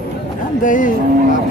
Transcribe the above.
দেই।